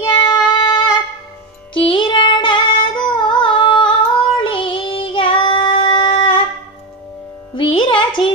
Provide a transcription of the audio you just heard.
ಕಿರಣದೋಳಿಯ. ವಿರಚಿಸಿ.